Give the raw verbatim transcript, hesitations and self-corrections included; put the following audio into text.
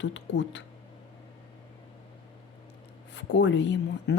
Тут кут. Вколюємо.